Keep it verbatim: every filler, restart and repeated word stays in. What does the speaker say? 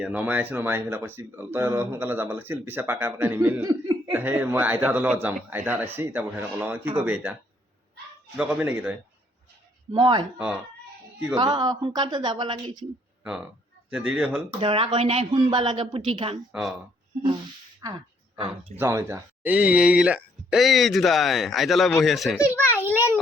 নমাই আহিছে, নমাই আহি পেলাই কৈছে, তই অলপ সোনকালে যাব লাগিছিল, পিছে পাকা পাকা নিমিল। সেই মই আইতাহঁতৰ লগত যাম। আইতাহঁত আহিছে, এতিয়া বঢ়িয়াকে ক'লো। কি কবি আইতা, কিবা কবি নেকি তই? মই? অঁ, কি কবি? অঁ অঁ সোনকালতে যাব লাগিছিল। অঁ, এতিয়া দেৰি হ'ল। দৰা কইনাই শুনবা লাগে পুথিখন। অঁ। আহ। অঁ, যাওঁ এতিয়া। এই এইগিলা এই দুটাই আইতালৈ বহি আছে।